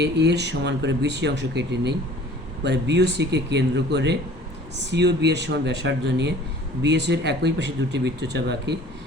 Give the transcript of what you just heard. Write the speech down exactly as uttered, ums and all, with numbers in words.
এর সমান করে বিসি অংশ কেটে নেই। এবারে বিওসিকে কেন্দ্র করে সিও বি এর সমান ব্যাসার্ধ নিয়ে বিএস এর একই পাশে দুটি বৃত্তচাপ আঁকি।